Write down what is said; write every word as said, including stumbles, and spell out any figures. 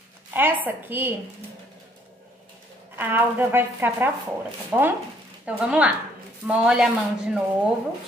Essa aqui, a alga vai ficar pra fora, tá bom? Então, vamos lá. Molha a mão de novo.